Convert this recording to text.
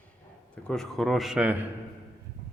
Також хороше.